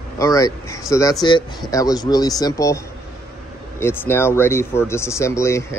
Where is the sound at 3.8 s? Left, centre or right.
Centre.